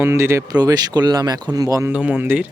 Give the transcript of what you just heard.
মন্দিরে প্রবেশ করলাম, এখন বন্ধ মন্দির।